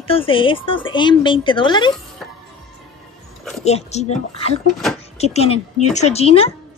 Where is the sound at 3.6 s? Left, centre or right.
Left.